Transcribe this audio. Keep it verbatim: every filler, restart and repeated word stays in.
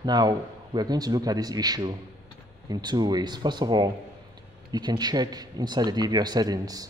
Now we are going to look at this issue in two ways. First of all, you can check inside the D V R settings.